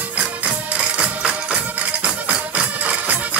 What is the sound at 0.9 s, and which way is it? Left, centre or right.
Music, right.